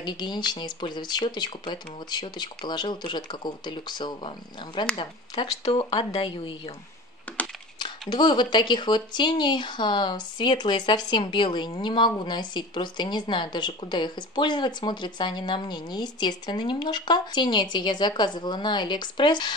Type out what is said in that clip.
Гигиеничнее использовать щеточку, поэтому вот щеточку положила тоже от какого-то люксового бренда. Так что отдаю ее. Двое вот таких вот теней, светлые, совсем белые, не могу носить, просто не знаю даже, куда их использовать. Смотрятся они на мне неестественно немножко. Тени эти я заказывала на AliExpress.